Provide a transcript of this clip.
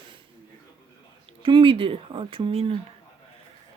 좀비들. 아, 좀비는.